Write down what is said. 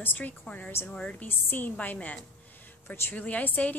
the street corners in order to be seen by men. For truly I say to